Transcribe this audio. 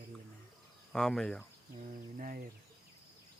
ஆமையா. விநாயகர்.